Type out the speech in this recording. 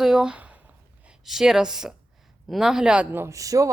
Ще раз наглядно, що.